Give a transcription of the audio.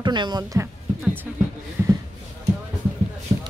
কটনের মধ্যে। আচ্ছা।